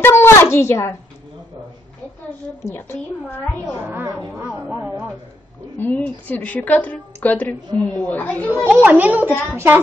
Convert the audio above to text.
Это магия! Это же Нет. ты Марио. Следующие кадры. Кадры магии. О, минуточку, сейчас.